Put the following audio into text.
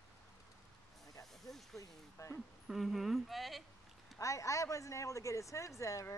I got the hooves clean finally. Mm-hmm. I wasn't able to get his hooves ever.